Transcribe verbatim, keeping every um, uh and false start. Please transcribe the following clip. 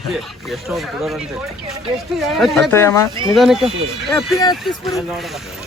ಎಷ್ಟು ಕೊಡೋದಂತೆ? ಹತ್ತಯ್ಯಮ್ಮ. ನಿಧಾನಕ್ಕೆ.